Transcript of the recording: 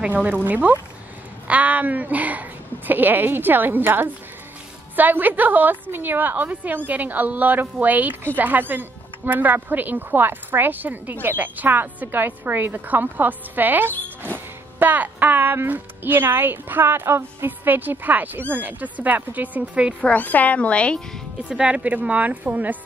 Having a little nibble. Yeah, you tell him does. So with the horse manure, obviously I'm getting a lot of weed because it hasn't, remember I put it in quite fresh and didn't get that chance to go through the compost first. But, you know, part of this veggie patch isn't just about producing food for our family. It's about a bit of mindfulness.